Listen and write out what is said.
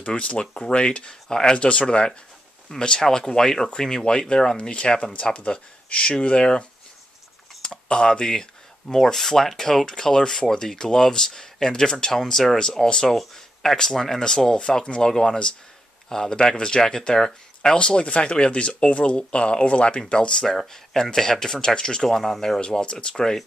Boots look great, as does sort of that metallic white or creamy white there on the kneecap and the top of the shoe there. The more flat coat color for the gloves and the different tones there is also excellent, and this little Falcon logo on his the back of his jacket there. I also like the fact that we have these overlapping belts there, and they have different textures going on there as well. It's great.